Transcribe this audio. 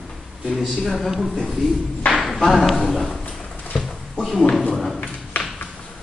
Τελεσίγραφα έχουν τεθεί πάρα πολλά. Όχι μόνο τώρα.